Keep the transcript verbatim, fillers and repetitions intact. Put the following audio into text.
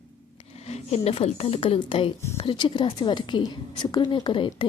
ఎన్నో ఫలితాలు కలుగుతాయి. వృశ్చిక రాశి వారికి శుక్రుని యొక్క.